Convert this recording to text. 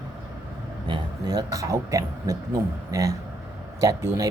นะเนื้อขาวแก่งหนึบนุ่มนะ จัดอยู่ใน